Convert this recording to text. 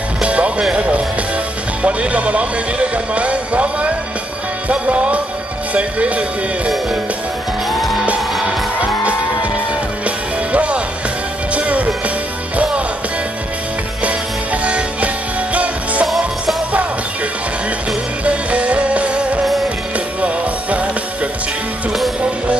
ร้องเพลงให้ผม วันนี้เรามาร้องเพลงนี้ด้วยกันไหมพร้อมไหม ถ้าพร้อมเสียงกรี๊ดหนึ่งที One, two, one หนึ่งสองสามมาก็คือคุณนั่นเองตลอดมาก็จริงตัวผมเอ